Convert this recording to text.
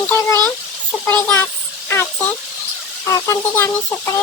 করে সুপারি গাছ আছে, ওখান থেকে আমি সুপারি।